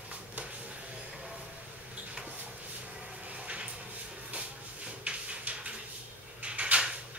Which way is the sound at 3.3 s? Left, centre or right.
Right.